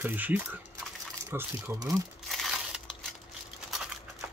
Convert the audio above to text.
Case'ik plastikowy.